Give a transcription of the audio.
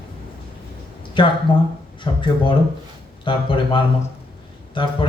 চাকমা সবচেয়ে বড়, তারপরে মারমা, তারপরে।